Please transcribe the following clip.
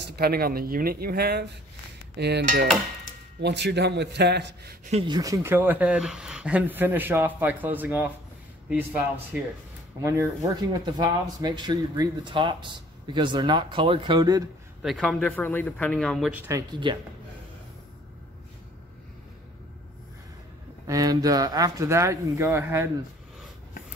Depending on the unit you have. And once you're done with that, you can go ahead and finish off by closing off these valves here. And when you're working with the valves, make sure you read the tops because they're not color-coded. They come differently depending on which tank you get. And after that, you can go ahead and